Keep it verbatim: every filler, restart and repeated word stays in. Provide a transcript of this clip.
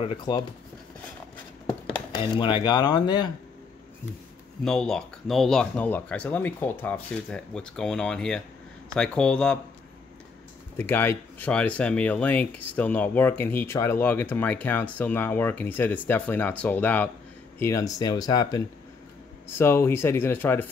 Of the club. And when I got on there, no luck, no luck, no luck. I said, let me call Topps, see what's going on here. So I called up. The guy tried to send me a link, still not working. He tried to log into my account, still not working. He said it's definitely not sold out. He didn't understand what's happened. So he said he's gonna try to